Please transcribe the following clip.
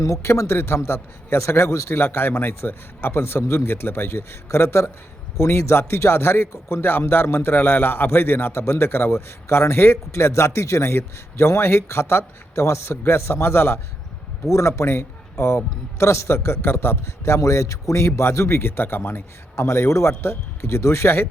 मुख्यमंत्री थांबतात. या सगळ्या गोष्टीला काय म्हणायचं आपण समजून घेतलं पाहिजे. खरं तर कोणी जातीच्या आधारे कोणत्या आमदार मंत्रालयाला अभय देणं आता बंद करावं, कारण हे कुठल्या जातीचे नाहीत. जेव्हा हे खातात तेव्हा सगळ्या समाजाला पूर्णपणे त्रस्त करतात. त्यामुळे याची कुणीही बाजू बी घेता कामा नये. आम्हाला एवढं वाटतं की जे दोषी आहेत.